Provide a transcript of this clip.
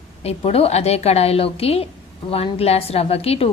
ఇప్పుడు అదే కడాయిలోకి 1 గ్లాస్ రవ్వకి 2